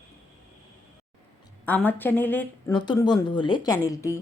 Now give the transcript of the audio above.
আমার চ্যানেলের নতুন বন্ধু হলে চ্যানেলটি